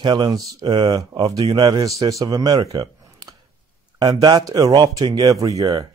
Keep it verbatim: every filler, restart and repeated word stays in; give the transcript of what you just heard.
Helens uh, of the United States of America. And that erupting every year.